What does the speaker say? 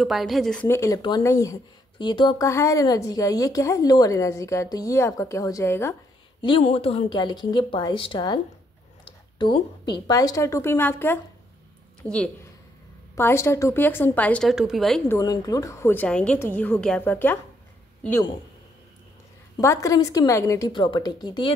Occupied है जिसमें electron नहीं है, तो ये तो आपका हायर एनर्जी का है, ये क्या है, लोअर एनर्जी का है, तो ये आपका क्या हो जाएगा, ल्यूमो। तो हम क्या लिखेंगे, pi star 2p। Pi star 2p में आप क्या, ये pi star 2px and pi star 2py दोनों इंक्लूड हो जाएंगे, तो ये हो गया आपका क्या, ल्यूमो। बात करें इसकी मैग्नेटिक प्रॉपर्टी की, तो ये